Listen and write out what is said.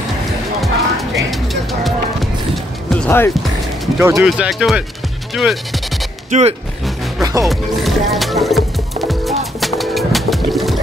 This is hype. Go do it, Zach. Do it. Do it. Do it. Bro.